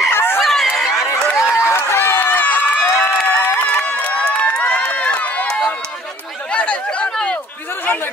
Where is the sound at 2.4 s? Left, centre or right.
Left.